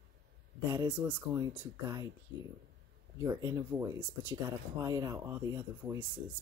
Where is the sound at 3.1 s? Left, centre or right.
Centre.